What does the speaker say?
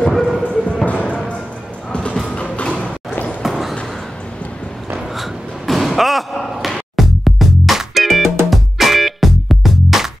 Ah!